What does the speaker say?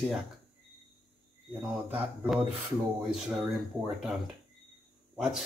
You know, that blood flow is very important. What's